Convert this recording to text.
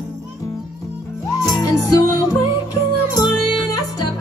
And so I wake in the morning, I stop.